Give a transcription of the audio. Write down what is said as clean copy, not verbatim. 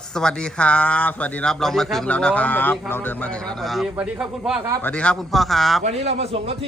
สวัสดีครับ สวัสดีครับ เรามาถึงแล้วนะครับ เราเดินมาถึงแล้วนะครับ สวัสดีครับคุณพ่อครับ สวัสดีครับคุณพ่อครับ วันนี้เรามาส่งรถที่